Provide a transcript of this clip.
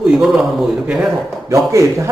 또 이거를 뭐 이렇게 해서 몇 개 이렇게.